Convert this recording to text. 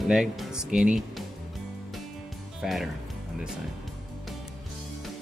Leg skinny, fatter on this side.